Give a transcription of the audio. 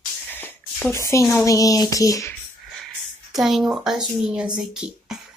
Por fim, não liguem aqui. Tenho as minhas aqui.